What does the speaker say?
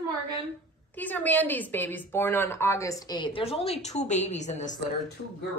Morgan. These are Mandy's babies born on August 8th. There's only two babies in this litter, two girls.